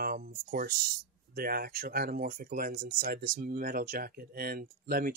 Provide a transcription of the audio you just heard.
Of course, the actual anamorphic lens inside this metal jacket. And let me